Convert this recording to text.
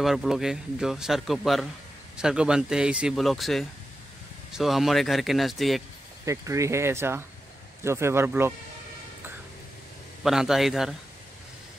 Block है जो सड़कों पर सड़कों बनते हैं इसी ब्लॉक से। सो हमारे घर के नज़दीक एक फैक्ट्री है ऐसा जो फेवर ब्लॉक बनाता है इधर।